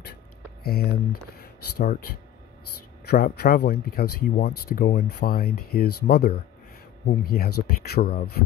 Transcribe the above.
and start traveling because he wants to go and find his mother, whom he has a picture of.